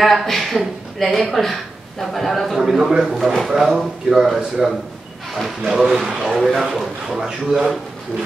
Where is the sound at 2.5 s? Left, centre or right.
Centre.